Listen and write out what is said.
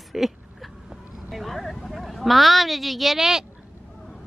See. Mom, did you get it?